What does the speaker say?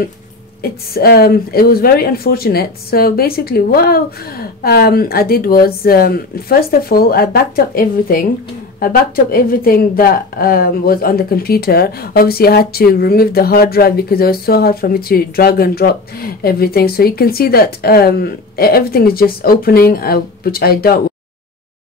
It was very unfortunate. So basically what I did was, first of all, I backed up everything. I backed up everything that was on the computer. Obviously I had to remove the hard drive because it was so hard for me to drag and drop everything. So you can see that everything is just opening, which I don't